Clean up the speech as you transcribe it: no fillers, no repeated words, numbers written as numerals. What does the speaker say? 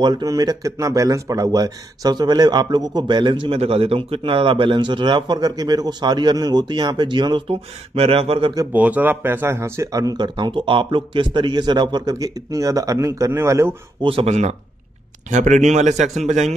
Wallet में मेरा कितना बैलेंस पड़ा हुआ है। सबसे पहले आप लोगों को बैलेंस ही मैं दिखा देता हूँ कितना ज़्यादा बैलेंस है। रेफर करके मेरे को सारी अर्निंग होती है यहाँ पे। जी हाँ दोस्तों, मैं रेफर करके बहुत ज़्यादा पैसा यहाँ से अर्न करता हूँ। तो आप लोग किस तरीके से रेफर करके इतनी ज़्यादा अर्निंग करने वाले हो वो समझना। यहाँ पर रिडीम वाले सेक्शन पर जाएंगे।